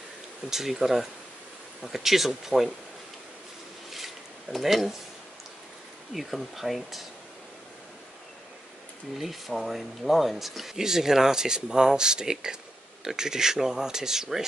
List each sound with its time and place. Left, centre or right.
0.5 s speech: centre
3.9 s a sound: centre
6.1 s speech: centre
9.2 s speech: centre